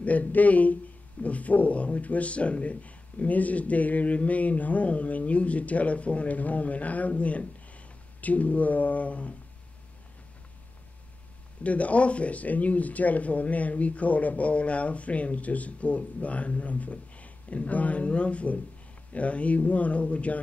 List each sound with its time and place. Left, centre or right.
0.0 s speech: left
11.6 s speech: left